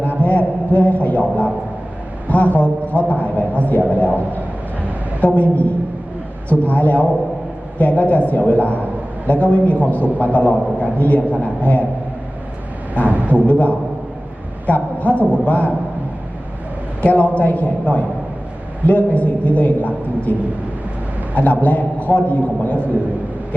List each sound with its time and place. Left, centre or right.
0.2 s a sound: left
5.2 s a man's voice: left
13.1 s a sound: right
13.5 s a man's voice: left
17.0 s a man's voice: left
21.3 s a man's voice: left